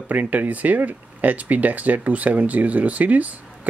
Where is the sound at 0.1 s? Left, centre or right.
Right.